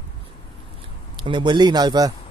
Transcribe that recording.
And then we'll lean over.